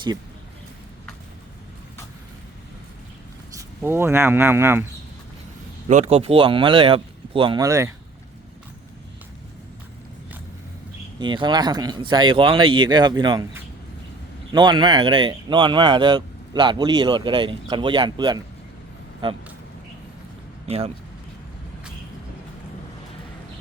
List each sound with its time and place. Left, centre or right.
3.8 s speech: centre
5.9 s speech: right; by 7.9 s centre
11.2 s speech: centre
20.7 s speech: right